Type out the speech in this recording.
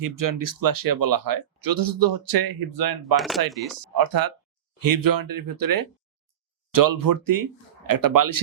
Hip joint dysplasia বলা হয়। চতুর্থত হচ্ছে hip joint bursitis, অর্থাৎ হিপ জয়েন্টের ভেতরে জল ভর্তি একটা বালিশের।